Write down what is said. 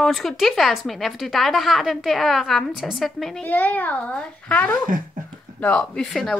Undskyld, dit værelse, mener jeg, for det er dig, der har den der ramme til at sætte dem ind i. Det er jeg også. Har du? Nå, vi finder.